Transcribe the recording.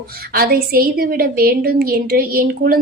அதை செய்துவிட வேண்டும் என்று என் குழந்தை.